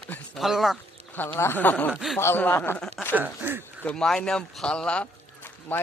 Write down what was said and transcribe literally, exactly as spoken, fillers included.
फलना फलना फलना। तो my name फलना।